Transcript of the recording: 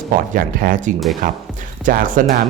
ปอร์ตอย่างแท้จริงเลยครับ จากสนาม